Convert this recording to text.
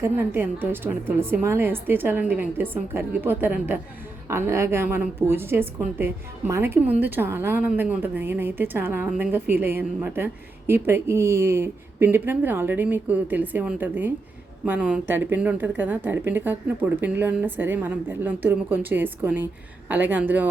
అంటే ఎంతో ఇష్టం అండి. తులసిమాల వేస్తే చాలండి వెంకటేశ్వర కరిగిపోతారంట. అలాగా మనం పూజ చేసుకుంటే మనకి ముందు చాలా ఆనందంగా ఉంటుంది. నేనైతే చాలా ఆనందంగా ఫీల్ అయ్యాను అనమాట. ఈ పిండి ప్రమిదలు ఆల్రెడీ మీకు తెలిసే ఉంటుంది. మనం తడిపిండి ఉంటుంది కదా, తడిపిండి కాకుండా పొడిపిండిలో అయినా సరే మనం బెల్లం తురుము కొంచెం వేసుకొని అలాగే అందులో.